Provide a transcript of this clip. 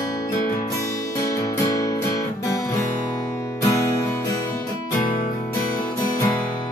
(no speech)